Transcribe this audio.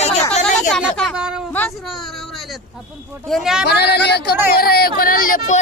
हे न्याय. कोणाला लेक पोर आहे, कोणाला.